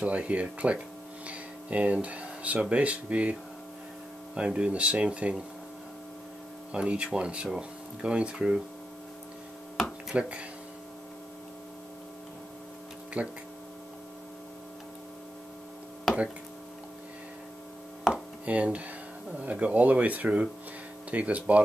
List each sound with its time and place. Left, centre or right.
0.0 s speech: centre
4.4 s speech: centre
6.7 s speech: centre
10.1 s speech: centre
13.2 s speech: centre
18.1 s chopping: centre
19.3 s speech: centre